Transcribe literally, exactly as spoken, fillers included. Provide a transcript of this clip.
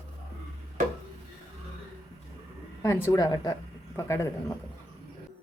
Pan ചൂടാവട്ടെ. അപ്പോൾ കടുകിടാം നമുക്ക്.